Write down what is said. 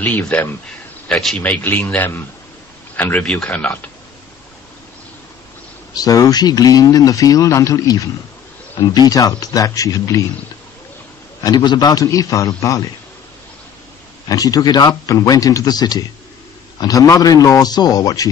Leave them, that she may glean them, and rebuke her not. So she gleaned in the field until even, and beat out that she had gleaned. And it was about an ephah of barley. And she took it up and went into the city. And her mother-in-law saw what she